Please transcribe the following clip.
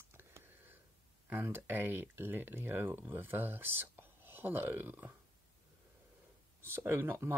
And a Litleo Reverse Holo. So not much.